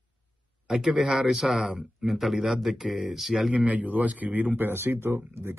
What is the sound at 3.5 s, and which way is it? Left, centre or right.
Speech, right.